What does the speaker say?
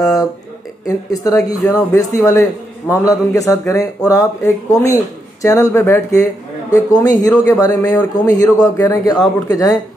इस तरह की जो है ना बेइज्जती वाले मामला उनके साथ करें। और आप एक कौमी चैनल पे बैठ के एक कौमी हीरो के बारे में और कौमी हीरो को आप कह रहे हैं कि आप उठ के जाएं।